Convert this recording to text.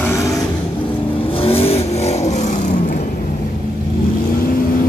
(no speech)